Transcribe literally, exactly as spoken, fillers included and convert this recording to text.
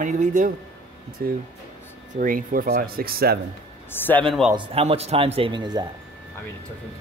Many do we do? One, two, three, four, five, six, seven. Seven welds. How much time saving is that? I mean, it took him.